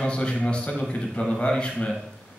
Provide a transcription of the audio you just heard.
2018, kiedy planowaliśmy